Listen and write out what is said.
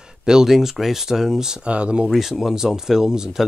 Buildings, gravestones, the more recent ones on films and